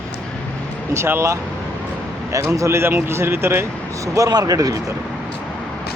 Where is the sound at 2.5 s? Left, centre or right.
Right.